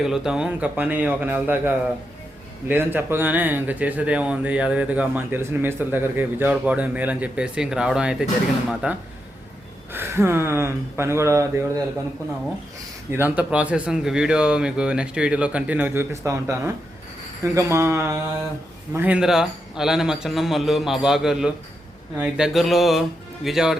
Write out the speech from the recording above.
చేయగలుగుతాము. ఇంకా పని ఒక నెల దాకా లేదని చెప్పగానే ఇంకా చేసేదేముంది, యథావిధిగా మనకు తెలిసిన మేస్త్రుల దగ్గరికి విజయవాడ పోవడం మేలని చెప్పేసి ఇంక రావడం అయితే జరిగిందన్నమాట. పని కూడా దేవుడి దగ్గర కనుక్కున్నాము. ఇదంతా ప్రాసెస్ ఇంక వీడియో మీకు నెక్స్ట్ వీడియోలో కంటిన్యూ చూపిస్తూ ఉంటాను. ఇంకా మా మహేంద్ర అలానే మా చిన్నమ్మళ్ళు మా బాబోళ్ళు దగ్గరలో విజయవాడ.